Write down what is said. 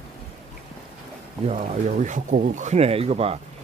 이야, 여기 협곡은 크네. 이거 봐.